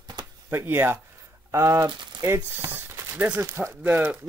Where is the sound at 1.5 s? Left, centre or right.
Right.